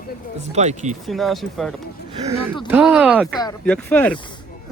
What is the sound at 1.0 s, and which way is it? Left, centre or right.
Speech, centre.